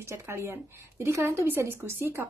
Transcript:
Chat kalian. Jadi kalian tuh bisa diskusi.